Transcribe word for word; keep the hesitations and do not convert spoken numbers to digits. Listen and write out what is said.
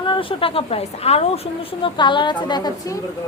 পনেরোশো টাকা প্রাইস। আরও সুন্দর সুন্দর কালার আছে, দেখাচ্ছি।